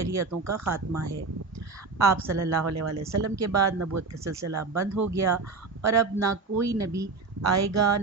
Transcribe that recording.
शरीयतों का ख़ात्मा है। आप सल्लल्लाहु अलैहि वसल्लम के बाद नबूवत का सिलसिला बंद हो गया और अब ना कोई नबी आएगा।